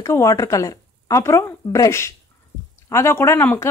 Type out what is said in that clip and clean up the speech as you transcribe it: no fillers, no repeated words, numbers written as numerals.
Water colour, அப்புறம் brush, அதை கூட நமக்கு.